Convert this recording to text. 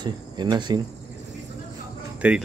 என்ன சீன் தெரியல.